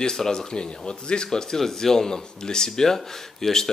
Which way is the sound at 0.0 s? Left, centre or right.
Centre.